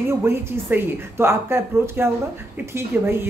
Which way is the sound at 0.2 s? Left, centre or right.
Right.